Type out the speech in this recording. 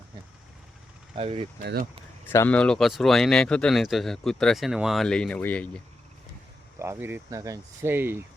આવી રીતના જો સામે ઓલો કચરો અહીં નાખ્યો હતો ને, તો કૂતરા છે ને વાં લઈને વહી ગયા. તો આવી રીતના કંઈક છે.